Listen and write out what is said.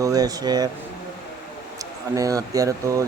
જોવે છે. અને અત્યારે તો.